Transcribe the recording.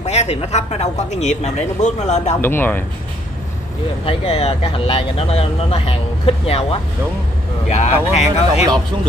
Bé thì nó thấp, nó đâu có cái nhịp nào để nó bước nó lên đâu. Đúng rồi. Chứ em thấy cái hành lang này nó hàng khít nhau quá. Đúng. Dạ, hàng nó lọt xuống.